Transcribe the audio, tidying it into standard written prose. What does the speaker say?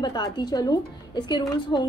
बताती चलूँ, इसके रूल्स होंगे।